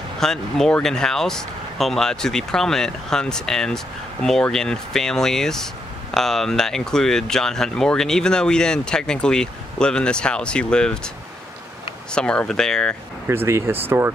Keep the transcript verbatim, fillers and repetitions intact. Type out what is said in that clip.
Hunt Morgan House, home uh, to the prominent Hunt and Morgan families. Um, that included John Hunt Morgan. Even though he didn't technically live in this house, he lived somewhere over there. Here's the historic